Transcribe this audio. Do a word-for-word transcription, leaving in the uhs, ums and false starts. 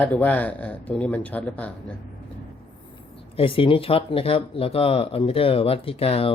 ดูว่าตรงนี้มันช็อตหรือเปล่านะ ไอ ซี นี้ช็อตนะครับ แล้วก็เอามิเตอร์วัดที่กาว